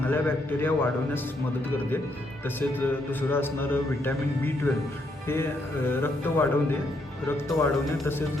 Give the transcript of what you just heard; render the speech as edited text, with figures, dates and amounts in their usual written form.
चांगल्या बॅक्टेरिया वाढवण्यास मदत करते. तसेच दुसरं असणारं व्हिटॅमिन B12 हे रक्त वाढवणे तसेच.